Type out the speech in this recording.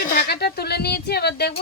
ঢাকাটা তুলে নিয়েছি, এবার দেখবো।